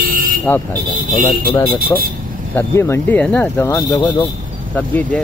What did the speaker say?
क्या फायदा, थोड़ा थोड़ा रखो। सब्जी मंडी है ना, सामान देखो लोग सब्जी दे।